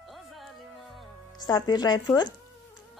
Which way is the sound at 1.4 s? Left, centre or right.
Centre.